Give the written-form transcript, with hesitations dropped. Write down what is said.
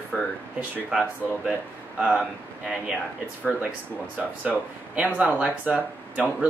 For history class a little bit, and yeah, it's for like school and stuff. So Amazon Alexa, don't really.